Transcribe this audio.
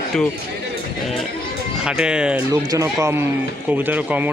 একটু হাটে লোকজনও কম, কবুতরও কম।